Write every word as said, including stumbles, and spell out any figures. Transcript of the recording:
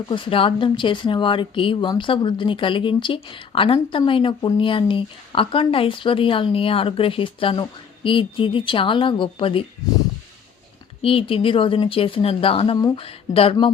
శ్రాద్ధం చేసిన వారికి వంశవృద్ధిని కలిగించి అనంతమైన పుణ్యాన్ని, అఖండ ఐశ్వర్యాల్ని అనుగ్రహిస్తాను. ఈ తిథి చాలా గొప్పది. ఈ తిథి రోజున చేసిన దానము, ధర్మము.